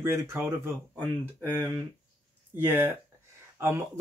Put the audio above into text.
Really proud of her, and yeah, I'm.